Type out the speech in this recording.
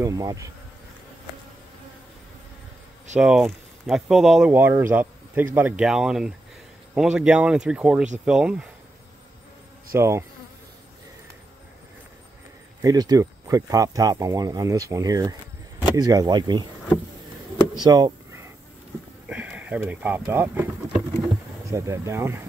Much. So I filled all the waters up. It takes about a gallon and almost a gallon and 3/4 to fill them. So I just do a quick pop top on this one here. These guys like me. So everything popped up. Set that down.